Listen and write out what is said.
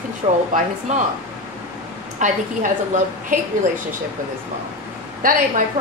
Controlled by his mom. I think he has a love-hate relationship with his mom. That ain't my